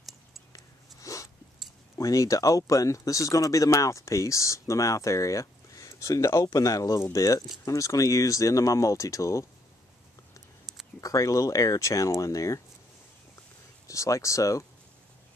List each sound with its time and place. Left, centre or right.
1.0 s biting: left
2.0 s speech: left
11.0 s speech: left
13.8 s speech: left